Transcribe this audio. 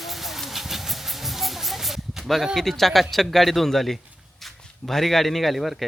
बघा किती चकाचक गाडी धुवून झाली, भारी गाडी निघाली बरं का.